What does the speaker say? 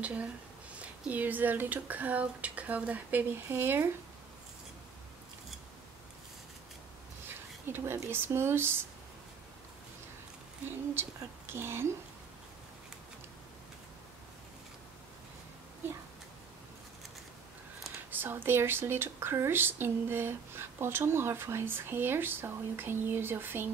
Use a little comb to comb the baby hair. It will be smooth. And again, yeah. So there's little curls in the bottom of his hair, so you can use your finger.